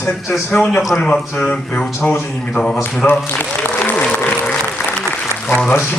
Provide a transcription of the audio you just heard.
셋째 세훈 역할을 맡은 배우 차우진입니다. 반갑습니다. 날씨.